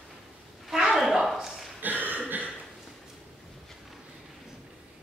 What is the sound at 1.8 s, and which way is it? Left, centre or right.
Cough, right.